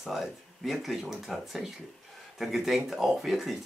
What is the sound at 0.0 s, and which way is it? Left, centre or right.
Speech, centre.